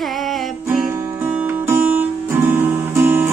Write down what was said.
Happy.